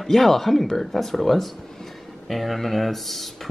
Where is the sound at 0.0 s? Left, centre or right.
Centre.